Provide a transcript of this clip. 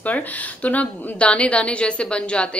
पर तो ना दाने दाने जैसे बन जाते।